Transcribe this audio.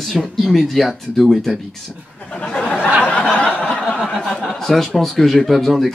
Immédiate de Weetabix. Ça, je pense que j'ai pas besoin.